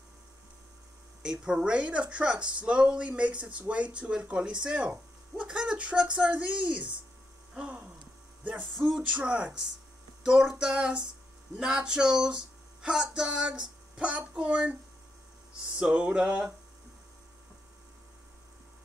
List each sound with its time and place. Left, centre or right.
1.2 s speech: centre
8.7 s music: centre
9.1 s speech: centre
15.8 s speech: centre